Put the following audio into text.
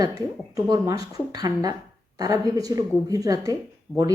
রাতে, অক্টোবর মাস, খুব ঠান্ডা, তারা ভেবেছিল গভীর রাতে বডি।